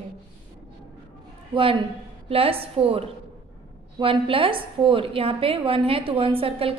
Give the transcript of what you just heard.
1 + 4, 1 + 4, यहाँ पे 1 है तो 1 सर्कल।